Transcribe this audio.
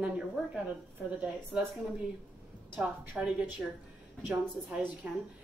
Then your workout for the day. So that's going to be tough. Try to get your jumps as high as you can.